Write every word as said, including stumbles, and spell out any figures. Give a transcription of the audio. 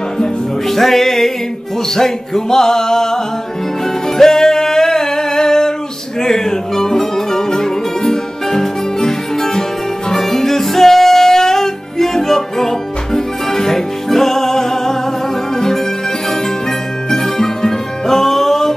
Nos tempos em que o mar era o segredo desafiando a própria tempestade.